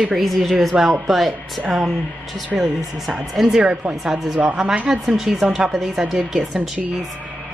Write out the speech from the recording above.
Super easy to do as well, but just really easy sides and 0 point sides as well. I might add some cheese on top of these. I did get some cheese.